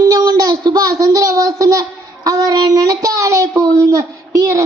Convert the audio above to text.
கொண்ட சுபாஷ் சந்திர போசுங்க, அவரை நினைச்சாலே போதுங்க வீர.